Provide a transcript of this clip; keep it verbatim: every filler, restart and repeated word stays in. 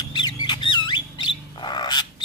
(no speech)